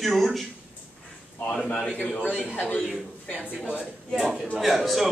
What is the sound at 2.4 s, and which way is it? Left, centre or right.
Speech, left.